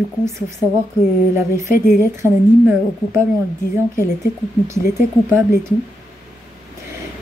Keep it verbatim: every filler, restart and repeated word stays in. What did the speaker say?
Du coup, il faut savoir qu'elle avait fait des lettres anonymes au coupable en disant qu'elle était qu'il était coupable et tout.